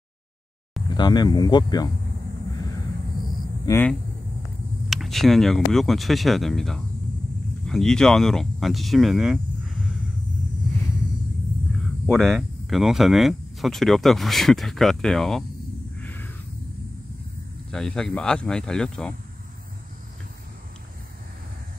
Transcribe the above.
그 다음에 몽고병에 치는 약은 무조건 치셔야 됩니다. 한 2주 안으로 안 치시면은 올해 벼농사는 소출이 없다고 보시면 될 것 같아요. 자, 이삭이 아주 많이 달렸죠.